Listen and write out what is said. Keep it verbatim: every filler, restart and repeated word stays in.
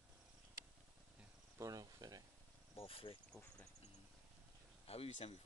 Yeah. Bɔfrɛ. Bɔfrɛ. Bɔfrɛ. Mm. Have you used them before?